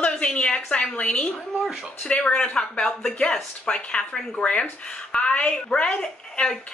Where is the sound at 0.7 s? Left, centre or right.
Left.